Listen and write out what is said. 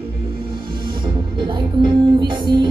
Like a movie scene.